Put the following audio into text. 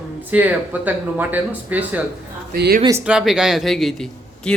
છે પતંગનું માટેનું સ્પેશિયલ, તો એવી જ ટ્રાફિક અહીંયા થઈ ગઈ હતી.